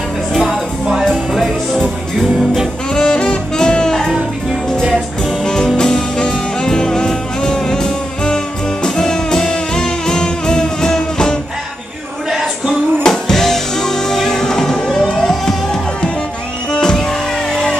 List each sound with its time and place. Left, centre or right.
0.4 s music: centre
2.9 s jazz: centre
5.4 s music: centre
12.3 s a sound: centre
13.0 s music: centre